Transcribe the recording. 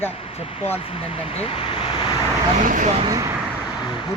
చెప్పుకోవాల్సింది ఏంటంటే స్వామి.